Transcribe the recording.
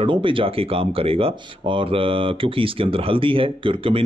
जड़ों पे जाके काम करेगा। और क्योंकि इसके अंदर हल्दी है, क्यूरकुमिन।